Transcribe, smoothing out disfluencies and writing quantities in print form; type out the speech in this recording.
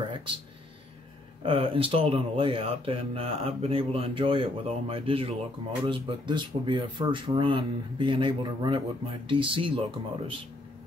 Tracks installed on a layout, and I've been able to enjoy it with all my digital locomotives, but this will be a first run being able to run it with my DC locomotives.